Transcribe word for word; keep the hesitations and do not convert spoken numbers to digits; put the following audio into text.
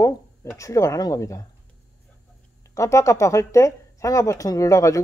출력을 하는 겁니다. 깜빡깜빡 할 때 상하 버튼 눌러가지고.